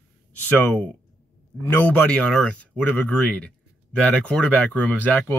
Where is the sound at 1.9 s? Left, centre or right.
Centre.